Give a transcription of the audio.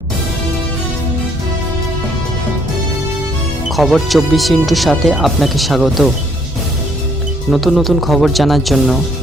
খবর 24 ইন্টুর সাথে আপনাকে স্বাগত। নতুন নতুন খবর জানার জন্য।